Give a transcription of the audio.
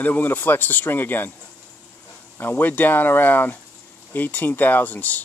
And then we're going to flex the string again. Now we're down around 18 thousandths.